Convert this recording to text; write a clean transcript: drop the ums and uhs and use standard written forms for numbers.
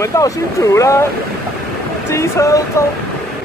我们到新竹了，机车中。